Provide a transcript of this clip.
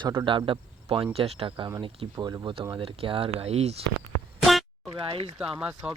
ছোট ডাবটা 50 টাকা, মানে কি বলবো তোমাদেরকে আর গাইজ। তো আমার সব।